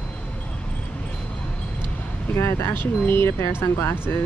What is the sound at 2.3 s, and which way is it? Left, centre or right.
Speech, left.